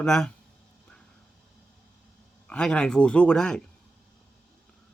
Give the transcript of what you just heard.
นะ ให้ทนายอินฟูสู้ก็ได้